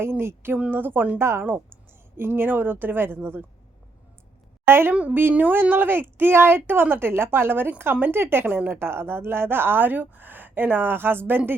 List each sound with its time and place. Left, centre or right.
0.0 s speech: right
4.6 s speech: right